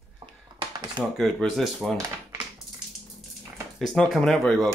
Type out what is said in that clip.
It's not good. Whereas this one, it's not coming out very well.